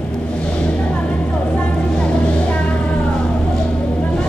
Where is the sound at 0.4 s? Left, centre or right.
Centre.